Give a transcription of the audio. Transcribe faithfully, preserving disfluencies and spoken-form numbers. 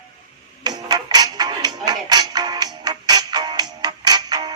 Ulit.